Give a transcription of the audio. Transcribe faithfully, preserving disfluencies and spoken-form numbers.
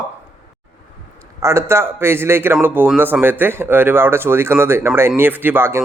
അടുത്ത പേജിലേക്ക് നമ്മൾ പോകുന്ന സമയത്ത് ഒരു അവിടെ ചോദിക്കുന്നത് നമ്മുടെ N E F T ഭാഗ്യം.